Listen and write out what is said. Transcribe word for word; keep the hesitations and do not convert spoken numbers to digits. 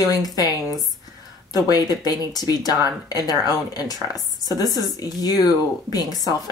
Doing things the way that they need to be done in their own interests. So this is you being selfish.